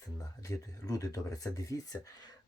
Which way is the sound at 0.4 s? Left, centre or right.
Left.